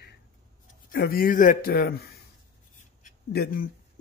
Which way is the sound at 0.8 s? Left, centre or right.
Left.